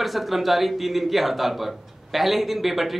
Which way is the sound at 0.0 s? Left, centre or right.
Centre.